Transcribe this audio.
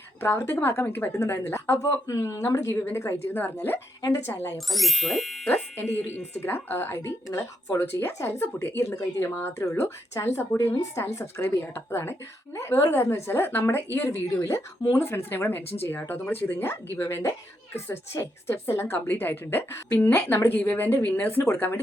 പ്രാവർത്തികമാക്കാൻ എനിക്ക് പറ്റുന്നുണ്ടായിരുന്നില്ല. അപ്പോൾ നമ്മുടെ ഗിവ് അവേന്റെ ക്രൈറ്റീരിയ എന്ന് പറഞ്ഞാൽ എന്റെ ചാനൽ അയ്യപ്പൻ ലിസ്വൽ പ്ലസ് എന്റെ ഈ ഒരു ഇൻസ്റ്റഗ്രാം ID നിങ്ങൾ ഫോളോ ചെയ്യുക, ചാനൽ സപ്പോർട്ട് ചെയ്യുക. ഈ രണ്ട് ക്രൈറ്റീരിയ മാത്രമേ ഉള്ളൂ. ചാനൽ സപ്പോർട്ട് ചെയ്യുക means channel subscribe ചെയ്യുക കേട്ടോ, അതാണ്. പിന്നെ വേറൊരു കാര്യം എന്ന് വെച്ചാൽ നമ്മുടെ ഈ ഒരു വീഡിയോയിൽ മൂന്ന് ഫ്രണ്ട്സിനെ കൂടെ മെൻഷൻ ചെയ്യുക കേട്ടോ. അതും കൂടെ ചെയ്ത് കഴിഞ്ഞാൽ ഗിവ് അവേന്റെ സ്റ്റെപ്സ് എല്ലാം കംപ്ലീറ്റ് ആയിട്ടുണ്ട്. പിന്നെ നമ്മുടെ ഗിവ് അവേന്റെ വിന്നേഴ്സിന് കൊടുക്കാൻ വേണ്ടി.